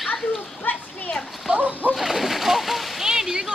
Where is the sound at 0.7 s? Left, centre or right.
Left.